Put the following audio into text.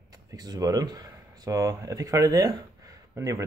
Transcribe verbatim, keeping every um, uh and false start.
Fikse Subaruen. Så jeg fikk ferdig det. Men.